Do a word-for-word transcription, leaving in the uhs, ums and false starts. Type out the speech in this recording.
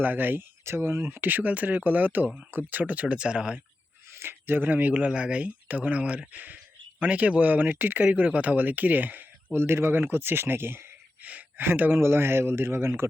লাগাই, যখন টিস্যু কালচারের কলা তো খুব ছোট ছোট চারা হয়, যখন আমি এগুলো লাগাই তখন আমার অনেকে মানে টিটকারি করে কথা বলে, কিরে হলদির বাগান করছিস নাকি? তখন বললাম হ্যাঁ, হলদির বাগান।